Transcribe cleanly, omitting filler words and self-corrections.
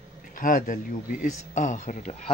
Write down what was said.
هذا ال UPS آخر.